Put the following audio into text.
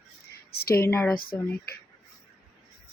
Strainer আছে অনেক।